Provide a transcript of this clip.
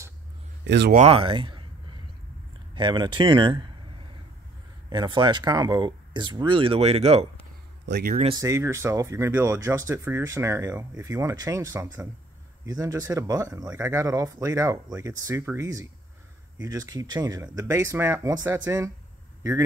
Is why having a tuner and a flash combo is really the way to go. Like, you're going to save yourself. You're going to be able to adjust it for your scenario. If you want to change something, you then just hit a button. Like, I got it all laid out. Like, it's super easy. You just keep changing it. The base map, once that's in, you're going